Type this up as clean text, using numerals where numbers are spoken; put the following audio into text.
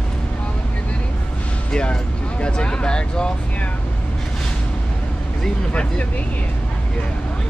All of your goodies? Yeah, 'cause you gotta take the bags off. Yeah. Because even if I That's did, convenient. Yeah.